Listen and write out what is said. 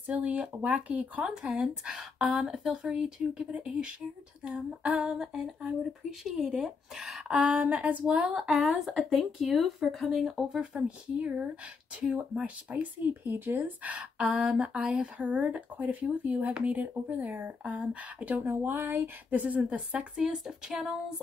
Silly, wacky content, feel free to give it a share to them, and I would appreciate it. As well as a thank you for coming over from here to my spicy pages. I have heard quite a few of you have made it over there. I don't know why. This isn't the sexiest of channels.